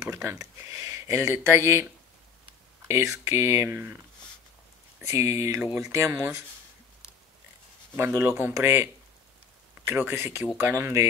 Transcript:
Importante. El detalle es que si lo volteamos, cuando lo compré creo que se equivocaron de